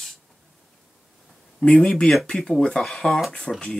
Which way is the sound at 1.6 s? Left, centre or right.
Left.